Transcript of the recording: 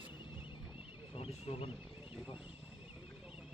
Service Bhavan, Diba?